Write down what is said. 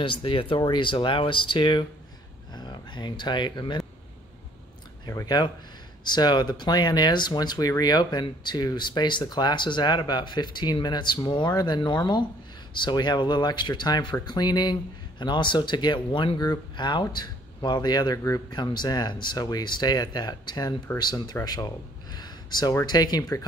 As the authorities allow us to. Hang tight a minute. There we go. So the plan is, once we reopen, to space the classes out about 15 minutes more than normal. So we have a little extra time for cleaning and also to get one group out while the other group comes in. So we stay at that 10-person threshold. So we're taking precautions.